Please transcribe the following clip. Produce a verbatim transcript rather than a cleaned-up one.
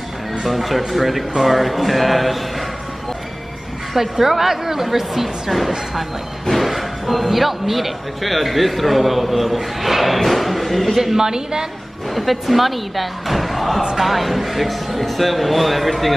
And bunch of credit card, cash. Like, throw out your receipts during this time. Like, you don't need it. Actually, I did throw out the thing. Is it money then? If it's money, then it's fine. Ex- except one, everything.